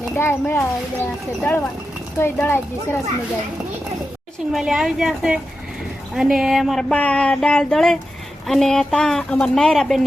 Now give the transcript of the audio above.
દાળ મેળા છે દળવા, તોય દળાઈ ગઈ સરસ મજાની. વાલી આવી જશે અને અમારા બા દાળ દળે અને ત્યાં અમારા નાયરા બેન.